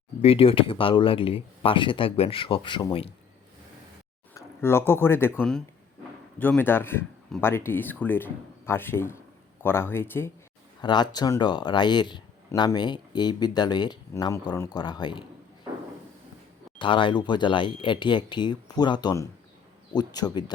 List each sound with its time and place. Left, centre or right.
0.2 s speech: left
4.4 s speech: centre
16.7 s speech: left